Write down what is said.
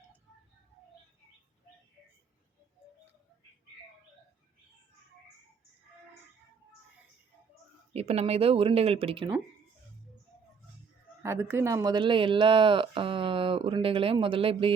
இப்போ நம்ம இதை உருண்டைகள் பிடிக்கணும். அதுக்கு நான் முதல்ல எல்லா உருண்டைகளையும் முதல்ல இப்படி.